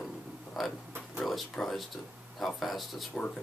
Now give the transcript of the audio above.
I'm really surprised at how fast it's working.